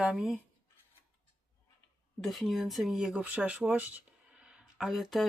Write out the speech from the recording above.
Definiującymi jego przeszłość, ale też.